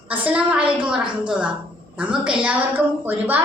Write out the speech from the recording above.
അസ്സലാമു അലൈക്കും വറഹ്മത്തുള്ളാഹി. നമുക്കെല്ലാവർക്കും ഒരുപാട്.